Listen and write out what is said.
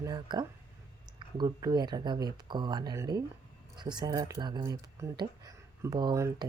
నాక గుడ్లు ఎర్రగా వేపుకోవాలండి. చూసారా, అట్లాగా వేపుకుంటే బాగుంటాయి.